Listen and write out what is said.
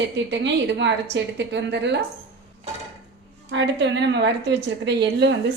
சேர்த்திட்டுங்க. இதுவும் அரைச்சி எடுத்துகிட்டு வந்துடலாம். அடுத்து வந்து நம்ம வறுத்து வச்சுருக்கிற எள்ளு வந்து